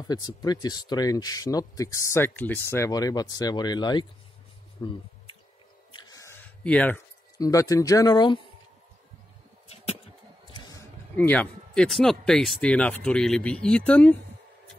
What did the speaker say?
It's a pretty strange, not exactly savory, but savory-like. Yeah, but in general, yeah, it's not tasty enough to really be eaten.